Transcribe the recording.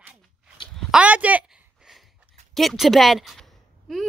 All right, that's it. Get to bed.